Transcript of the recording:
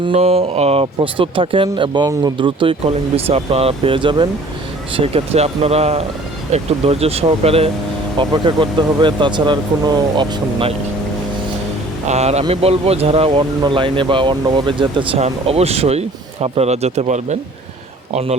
জন্য প্রস্তুত থাকেন এবং দ্রুতই কলিং ভিসা আপনারা পেয়ে যাবেন। সেক্ষেত্রে আপনারা একটু ধৈর্য সহকারে অপেক্ষা করতে হবে, তাছাড়া আর কোনো অপশন নাই। আর আমি বলবো, যারা অন্য লাইনে বা অন্যভাবে যেতে চান, অবশ্যই আপনারা যেতে পারবেন অন্য।